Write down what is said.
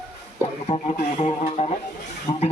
తల్లిదండ్రులకు విధేయులుగా ఉండాలి. ముందుగా.